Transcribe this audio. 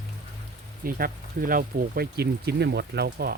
นี่ครับคือเราปลูกไว้กินกินไม่หมดเราก็